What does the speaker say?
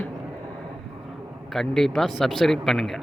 கண்டிப்பாக சப்ஸ்கிரைப் பண்ணுங்கள்.